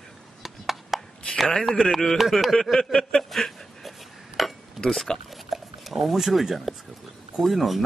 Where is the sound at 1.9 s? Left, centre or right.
Centre.